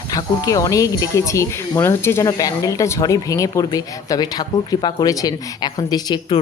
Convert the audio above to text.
ঠাকুরকে অনেক ডেকেছি, মনে হচ্ছে যেন প্যান্ডেলটা ঝড়ে ভেঙে পড়বে, তবে ঠাকুর কৃপা করেছেন। এখন দেখছি একটু।